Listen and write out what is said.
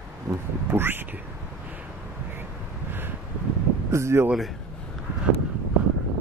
Пушечки сделали.